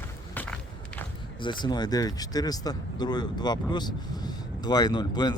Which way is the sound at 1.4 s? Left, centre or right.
Centre.